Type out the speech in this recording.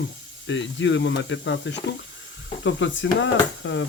Ділимо на 15 штук. Тобто ціна.